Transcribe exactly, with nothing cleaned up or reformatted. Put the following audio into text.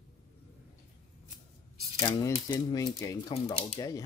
Cần nguyên xin nguyên kiện không độ chế gì hết.